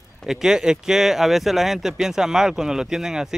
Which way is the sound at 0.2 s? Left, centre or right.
Centre.